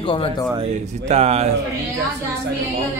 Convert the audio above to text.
Comment ahí, si está.